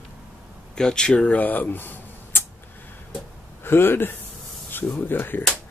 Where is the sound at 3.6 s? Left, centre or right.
Left.